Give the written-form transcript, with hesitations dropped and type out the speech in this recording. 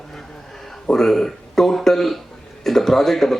ஒரு டோட்டல் இந்த ப்ராஜெக்டை.